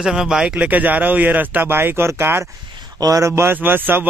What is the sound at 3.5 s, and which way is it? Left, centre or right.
Speech, right.